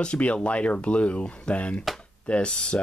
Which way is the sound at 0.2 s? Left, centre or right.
Left.